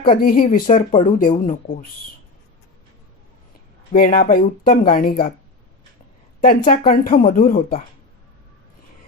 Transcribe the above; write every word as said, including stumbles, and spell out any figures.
कधीही विसर पडू देऊ नकोस. वेणाबाई उत्तम गाणी गात. त्यांचा कंठ मधुर होता.